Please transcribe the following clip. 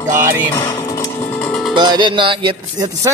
Got him. But I did not hit the center.